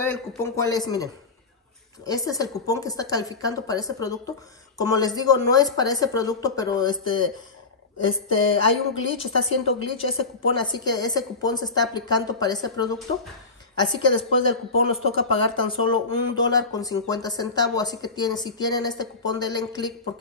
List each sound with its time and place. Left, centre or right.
0.0 s speech: centre
8.0 s speech: left
9.2 s speech: centre